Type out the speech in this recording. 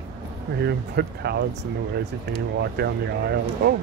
They even put pallets in the way so you can't even walk down the aisles. Oh,